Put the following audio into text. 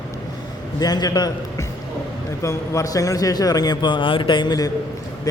ധ്യാൻ ചേട്ടാ, ഇപ്പം വർഷങ്ങൾക്ക് ശേഷം ഇറങ്ങിയപ്പോൾ ആ ഒരു ടൈമിൽ.